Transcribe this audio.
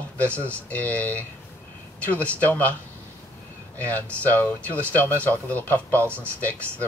This is a Tulostoma. And so Tulostomas are like little puffballs and sticks.